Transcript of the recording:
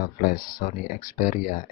Flash Sony Xperia.